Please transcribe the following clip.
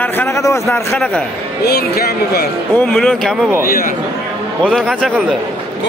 Narxi qanaqa deyapsiz? Narxi qanaqa? 10 kami bor. 10 million kami bor. Bozor qancha qildi?